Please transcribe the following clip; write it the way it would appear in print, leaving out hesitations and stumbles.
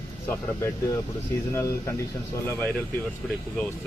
So అక్కడ bed ఇప్పుడు seasonal conditions వల్ల వైరల్ ఫీవర్స్ కూడా ఎక్కువగా వస్తున్నాయి.